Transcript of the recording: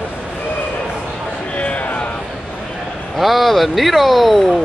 Ah, the Neato.